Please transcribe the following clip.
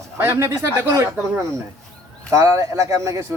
ভাই, আপনি বিচারটা করুন। শুনেন আপনি। তার এলাকায় আপনাকে।